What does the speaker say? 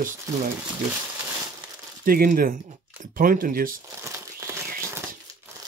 Just do like, just dig in the point and just.